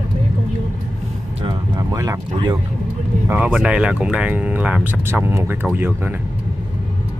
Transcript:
Là mới làm cầu vượt. Ở bên đây là cũng đang làm sắp xong một cái cầu vượt nữa nè.